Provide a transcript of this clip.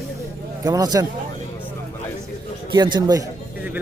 কেমন আছেন? কি আনছেন ভাই?